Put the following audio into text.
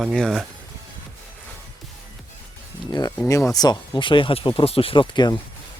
Nie. Nie, nie ma co. Muszę jechać po prostu środkiem.